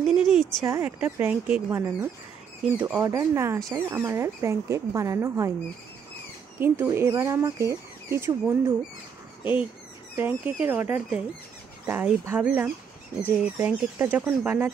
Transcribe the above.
দিনেরই ইচ্ছা একটা প্যানকেক বানানোর, কিন্তু অর্ডার না আসায় আমার আর প্যানকেক বানানো হয়নি। কিন্তু এবার আমাকে কিছু বন্ধু এই প্যানকেকের অর্ডার দেয়, তাই ভাবলাম যে প্যানকেকটা যখন বানাচ্ছি।